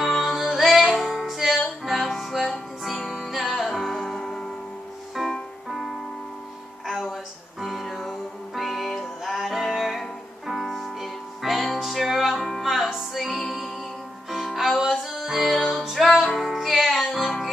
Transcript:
On the land till enough was enough. I was a little bit lighter with adventure on my sleeve. I was a little drunk and looking.